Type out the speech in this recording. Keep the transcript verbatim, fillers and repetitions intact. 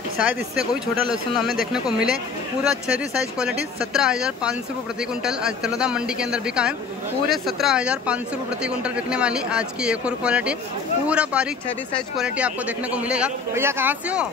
शायद इससे कोई छोटा लहसुन हमें देखने को मिले। पूरा छर्री साइज क्वालिटी सत्रह हज़ार पाँच सौ रुपये प्रति क्विंटल आज तलोदा मंडी के अंदर बिका है। पूरे सत्रह हज़ार पाँच सौ रुपये प्रति क्विंटल बिकने वाली आज की एक और क्वालिटी, पूरा बारीक छर्री साइज क्वालिटी आपको देखने को मिलेगा। भैया कहाँ से हो?